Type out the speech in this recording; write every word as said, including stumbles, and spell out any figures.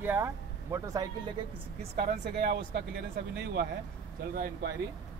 गया मोटरसाइकिल लेके किस, किस कारण से गया उसका क्लियरेंस अभी नहीं हुआ है, चल रहा है इंक्वायरी।